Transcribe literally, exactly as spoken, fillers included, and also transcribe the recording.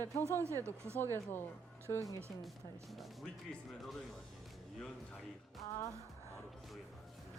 평상시에도 구석에서 조용히 계시는 스타일이신가요? 우리끼리 있으면 떠드는 게 맛있는데 이런 자리 아. 바로 구석에 가지고.